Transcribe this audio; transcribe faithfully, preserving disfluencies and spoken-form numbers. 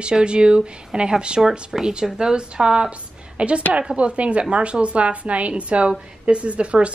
Showed you, and I have shorts for each of those tops. I just got a couple of things at Marshall's last night, and so this is the first